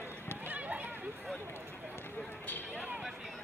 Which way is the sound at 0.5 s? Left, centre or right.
Right.